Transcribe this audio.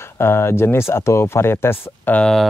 Jenis atau varietas.